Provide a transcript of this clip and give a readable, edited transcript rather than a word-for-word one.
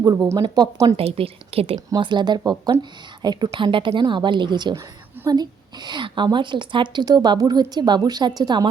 বলবো, মানে পপকর্ন টাইপের খেতে, মশলাদার পপকর্ন। আর একটু ঠান্ডাটা যেন আবার লেগেছে ওর। মানে আমার সাহায্য তো বাবুর হচ্ছে, বাবুর সাহায্য তো আমার।